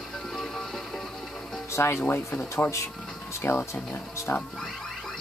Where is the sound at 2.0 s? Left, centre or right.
Left.